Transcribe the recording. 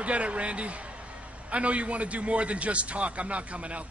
Forget it, Randy. I know you want to do more than just talk. I'm not coming out.